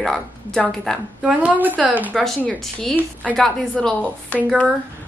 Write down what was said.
Your dog. Don't get them. Going along with the brushing your teeth, I got these little finger